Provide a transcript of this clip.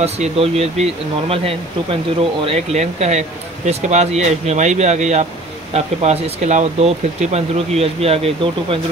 ये दो USB normal हैं 2.0 और एक लेंथ का है। फिर इसके बाद ये HDMI भी आ गई आपके पास। इसके अलावा दो फिर 3.0 की USB आ गई, दो 2.0।